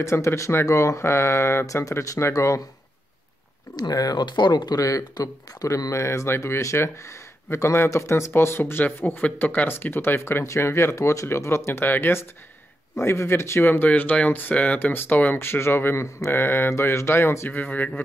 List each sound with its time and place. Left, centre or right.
0.0 s speech: left
2.3 s speech: left
3.7 s speech: left
4.7 s speech: left
13.7 s speech: left
17.5 s speech: left